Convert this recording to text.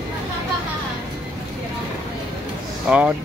Ja.